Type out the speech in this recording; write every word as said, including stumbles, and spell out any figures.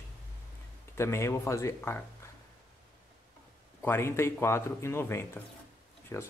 Que também eu vou fazer a quarenta e quatro e noventa. Tirar.